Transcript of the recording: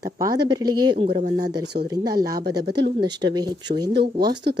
ಪಾದ ಬೆರಳಿಗೆ ಉಂಗುರವನ್ನು ಧರಿಸೋದ್ರಿಂದ ಲಾಭದ ಬದಲು ನಷ್ಟವೇ ಹೆಚ್ಚು ಎಂದು ವಾಸ್ತು.